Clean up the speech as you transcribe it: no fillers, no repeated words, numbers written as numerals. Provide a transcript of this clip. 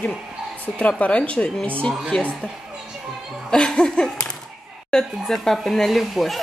Будем с утра пораньше месить тесто. Что тут за папина любовь?